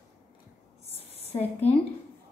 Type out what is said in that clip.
Second.